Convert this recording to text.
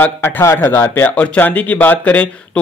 1,68,000 रुपया। और चांदी की बात करें तो